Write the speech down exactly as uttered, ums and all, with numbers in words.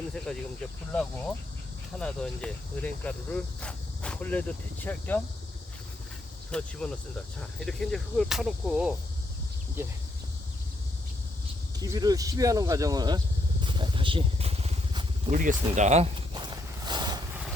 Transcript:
냄새가 지금 이제 불나고 하나 더 이제 은행가루를 벌레도 퇴치할 겸 더 집어넣습니다. 자, 이렇게 이제 흙을 파놓고 이제 기비를 시비하는 과정을 다시 올리겠습니다.